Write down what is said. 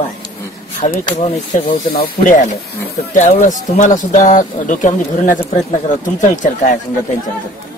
हवेकर भाऊ इश्तियाक भाऊचं नाव पुढे आलं तर त्यावेळेस तुम्हाला सुद्धा डोक्यामध्ये भरण्याचा प्रयत्न करा, तुमचा विचार काय आहे समजा त्यांच्याबद्दल?